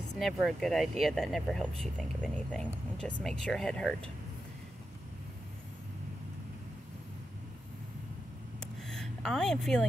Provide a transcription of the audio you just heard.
It's never a good idea. That never helps you think of anything. It just makes your head hurt. I am feeling